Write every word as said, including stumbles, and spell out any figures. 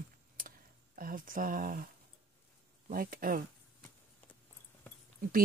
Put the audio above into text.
of uh, like a